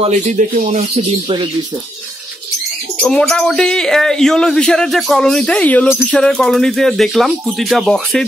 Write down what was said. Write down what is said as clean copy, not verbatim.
Quality দেখে মনে হচ্ছে ডিম পেড়ে দিছে। তো মোটামুটি ইয়েলো ফিশারের যে কলোনিতে, ইয়েলো ফিশারের কলোনিতে দেখলাম প্রতিটা বক্সেই।